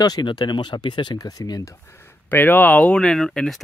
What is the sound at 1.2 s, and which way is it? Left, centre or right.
Speech, left.